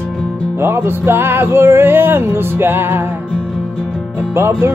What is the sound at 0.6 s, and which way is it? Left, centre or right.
Music, right.